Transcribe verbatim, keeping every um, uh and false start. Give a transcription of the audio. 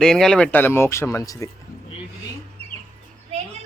రేణిగాయలు పెట్టాలి, మోక్షం మంచిది.